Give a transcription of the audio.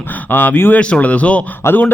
Viewers ഉള്ളത്. So അതുകൊണ്ട്